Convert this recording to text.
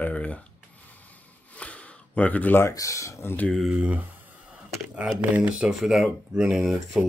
Area where I could relax and do admin and stuff without running a full